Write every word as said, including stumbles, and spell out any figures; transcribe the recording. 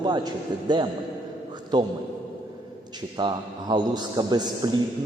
Бачити, де ми, хто ми, чи та галузка безплідна.